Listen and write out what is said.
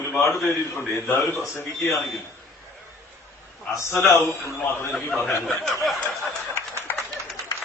ഒരുപാട് പേര് ഇരിപ്പുണ്ട്. എല്ലാവരും പ്രസംഗിക്കുകയാണെങ്കിൽ അസലാവും എന്ന് മാത്രമേ എനിക്ക് പറയാൻ കഴിയൂ.